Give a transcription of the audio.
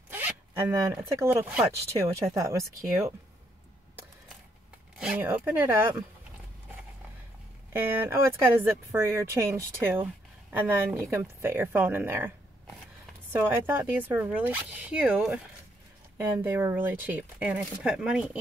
And then it's like a little clutch too, which I thought was cute. And you open it up, and oh, it's got a zip for your change too. And then you can fit your phone in there. So I thought these were really cute, and they were really cheap. And I can put money